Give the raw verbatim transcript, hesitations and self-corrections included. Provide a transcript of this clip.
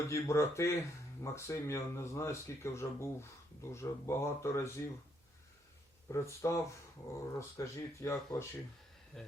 Молоді брати, Максим, я не знаю, скільки вже був, дуже багато разів представ. Розкажіть, як ваші.